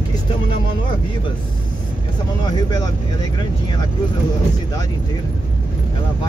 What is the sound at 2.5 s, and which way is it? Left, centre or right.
Speech, centre.